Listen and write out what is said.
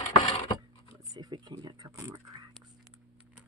Let's see if we can get a couple more cracks.